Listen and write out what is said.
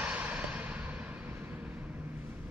(no speech)